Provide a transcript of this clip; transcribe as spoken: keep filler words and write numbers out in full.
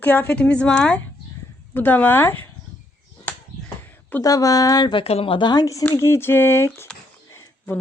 Kıyafetimiz var. Bu da var. Bu da var. Bakalım Ada hangisini giyecek?